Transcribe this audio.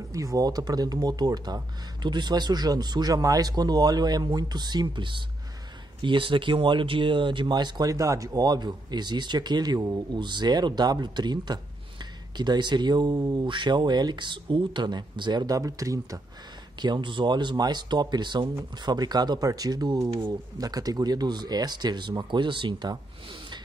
E volta para dentro do motor, tá? Tudo isso vai sujando, suja mais quando o óleo é muito simples. E esse daqui é um óleo de mais qualidade. Óbvio, existe aquele, o 0W30, que daí seria o Shell Helix Ultra, né? 0W30, que é um dos óleos mais top. Eles são fabricados a partir da categoria dos ésteres, uma coisa assim, tá?